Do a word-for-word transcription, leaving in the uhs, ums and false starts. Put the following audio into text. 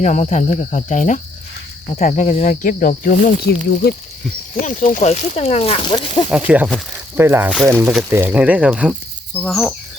พี่น้องบางท่านเพิ่นก็เข้าใจเนาะ บางท่านเพิ่นก็จะว่าเก็บดอกจูมลงคลิปอยู่คือ ย่ำทรงข่อยคือจะงางะเบิด เอาเทียบไปล้างเพิ่นมันก็แตกนี่เด้ครับ เพราะว่าเฮา